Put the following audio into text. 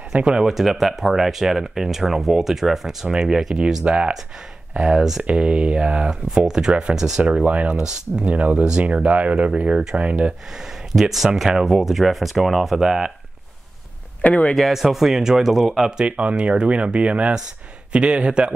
I think when I looked it up, that part actually had an internal voltage reference, so maybe I could use that as a voltage reference instead of relying on this, you know, the Zener diode over here, trying to get some kind of voltage reference going off of that. Anyway, guys, hopefully you enjoyed the little update on the Arduino BMS. If you did, hit that